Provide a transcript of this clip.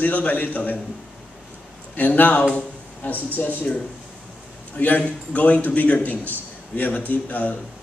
Little by little, and now, as it says here, we are going to bigger things. We have a team.